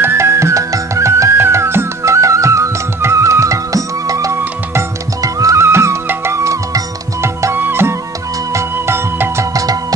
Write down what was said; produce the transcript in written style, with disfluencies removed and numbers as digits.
(no speech)